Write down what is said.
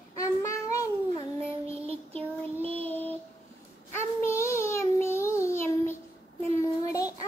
അമ്മാവൻ വന്ന് വിളിക്കൂലേ. അമ്മേ അമ്മേ അമ്മേ നമ്മുടെ.